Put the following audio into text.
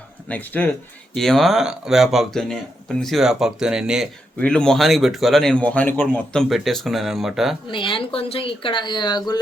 Next ఏమో వేపాకుతోనే, princi వేపాకుతోనే. వీళ్ళు మొహానికి పెట్టుకోవాలా, నేను మొహానికి కూడా మొత్తం పెట్టేసుకున్నాను అనమాట. నేను కొంచెం ఇక్కడ.